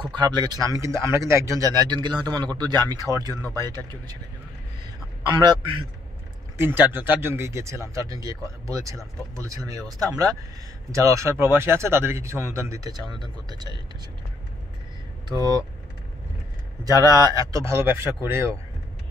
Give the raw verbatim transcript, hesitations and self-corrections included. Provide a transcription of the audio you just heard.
খুব খারাপ লেগেছিল। আমি কিন্তু আমরা কিন্তু একজন জানি, একজন গেলে হয়তো মনে করতো যে আমি খাওয়ার জন্য বা এটার জন্য সেটার জন্য। আমরা তিন চারজন চারজন গিয়ে গিয়েছিলাম, চারজন গিয়ে বলেছিলাম বলেছিলাম এই অবস্থা, আমরা যারা অসহায় প্রবাসী আছে তাদেরকে কিছু অনুদান দিতে চাই, অনুদান করতে চাই, এটা সেটা। তো যারা এত ভালো ব্যবসা করেও।